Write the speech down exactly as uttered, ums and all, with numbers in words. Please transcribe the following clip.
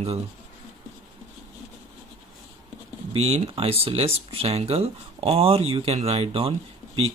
Be in isosceles triangle, or you can write down P.